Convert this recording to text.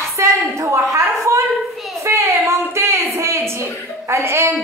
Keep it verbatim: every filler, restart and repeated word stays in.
أحسنت، هو حرف الفاء. ممتاز هادي. الآن.